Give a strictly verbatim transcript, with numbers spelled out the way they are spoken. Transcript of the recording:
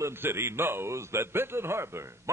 City knows that Benton Harbor.